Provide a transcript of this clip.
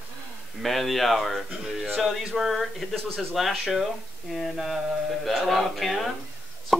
Man of the hour. There you go. So this was his last show in Toronto, Canada. So.